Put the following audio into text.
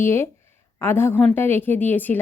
দিয়ে আধা ঘন্টা রেখে দিয়েছিলাম।